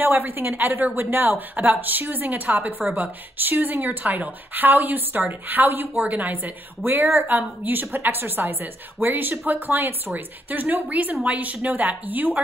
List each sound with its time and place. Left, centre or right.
0.0 s a woman's voice: right